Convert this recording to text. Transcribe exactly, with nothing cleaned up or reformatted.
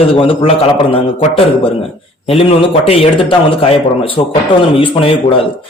இதுக்கு வந்து ஃபுல்லாக கலப்படம் தாங்க. கொட்டை இருக்கு பாருங்க. நெல்லிமீன் வந்து கொட்டையை எடுத்துட்டு தான் வந்து காய போடணும். ஸோ கொட்டை வந்து நம்ம யூஸ் பண்ணவே கூடாது.